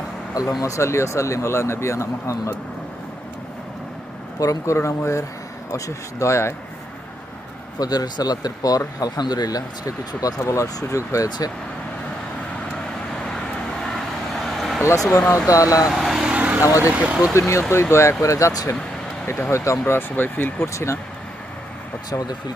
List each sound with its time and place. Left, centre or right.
0.6 s speech: left
4.4 s speech: left
7.8 s speech: left
10.4 s speech: left
13.9 s vehicle: centre
14.8 s speech: left
15.9 s vehicle: centre
16.6 s speech: left
16.9 s speech: centre
17.5 s speech: left
19.9 s speech: left